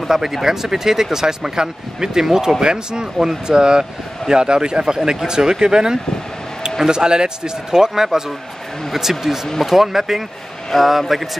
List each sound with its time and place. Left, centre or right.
0.1 s speech: centre
2.6 s speech: right
9.2 s speech: centre